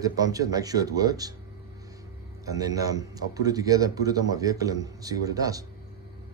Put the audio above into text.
The puncture, make sure it works, and then I'll put it together and put it on my vehicle and see what it does.